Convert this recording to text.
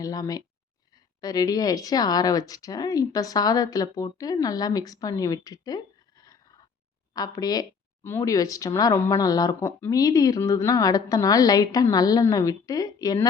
எல்லாமே. இப்போ ரெடி ஆயிடுச்சு, ஆற வச்சுட்டேன். இப்போ சாதத்தில் போட்டு நல்லா மிக்ஸ் பண்ணி விட்டுட்டு அப்படியே மூடி வச்சிட்டோம்னா ரொம்ப நல்லாயிருக்கும். மீதி இருந்ததுன்னா அடுத்த நாள் லைட்டாக நல்லெண்ணெய் விட்டு எண்ணெய்.